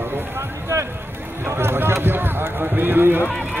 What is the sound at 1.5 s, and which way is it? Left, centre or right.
Run, right.